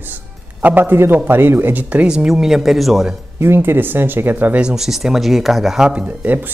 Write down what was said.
A bateria do aparelho é de 3.000 mAh e o interessante é que através de um sistema de recarga rápida é possível